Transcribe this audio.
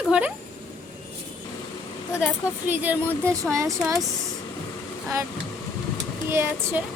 ঘরে। তো দেখো ফ্রিজের মধ্যে সয়া সস আর ইয়ে আছে।